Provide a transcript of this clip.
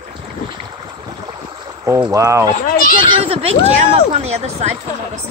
Oh, wow. Because there was a big jam up on the other side from all the